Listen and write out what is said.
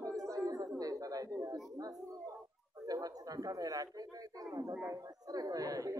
させていただいております。お手持ちのカメラ、携帯電話ございましたらご用意。